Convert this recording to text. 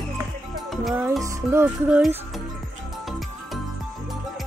Guys, നോക്ക് guys.